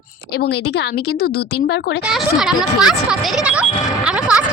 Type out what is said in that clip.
এবং এদিকে আমি কিন্তু দু তিনবার করে আর আমরা ফার্স্ট ফার্স্ট, এদিকে তাকাও, আমরা ফার্স্ট।